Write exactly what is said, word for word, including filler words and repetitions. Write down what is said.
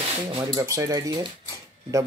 हमारी website ID है।